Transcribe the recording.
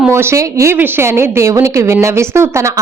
మోషే ఈ విషయాన్ని దేవునికి విన్నవిస్తూ తన